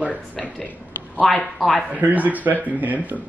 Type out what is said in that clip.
Are expecting. I think Who's expecting Hampton?